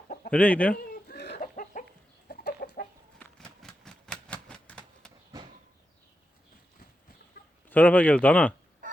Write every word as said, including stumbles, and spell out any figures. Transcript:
Nereye gidiyor? Bu tarafa gel dana.